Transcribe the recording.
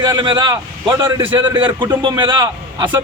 గారి మీద, కోటంరెడ్డి శ్రీధర్ రెడ్డి గారి కుటుంబం మీద.